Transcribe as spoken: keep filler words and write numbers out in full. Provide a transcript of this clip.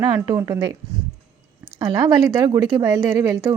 అంటూ ఉంటుంది. అలా వాళ్ళిద్దరు గుడికి బయలుదేరి వెళ్తూ.